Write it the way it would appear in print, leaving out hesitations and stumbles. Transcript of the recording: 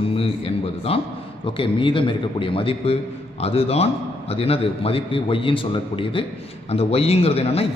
1 என்பது தான். ஓகே, மீதம் இருக்கக்கூடிய மதிப்பு அதுதான். அது என்னது மதிப்பு ஒய்ன்னு சொல்லக்கூடியது. அந்த ஒய்ங்கிறது என்னென்னா